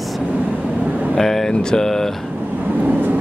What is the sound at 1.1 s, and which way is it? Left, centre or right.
Speech, centre.